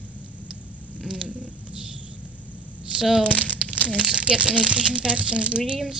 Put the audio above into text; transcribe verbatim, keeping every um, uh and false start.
Mm. So, let's get the nutrition facts and ingredients.